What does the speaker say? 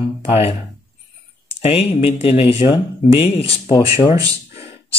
Fire? A. Ventilation. B. Exposures.